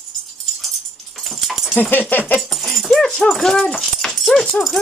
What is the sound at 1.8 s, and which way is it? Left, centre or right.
Speech, left.